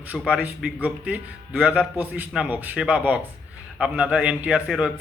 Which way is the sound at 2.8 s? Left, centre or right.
Right.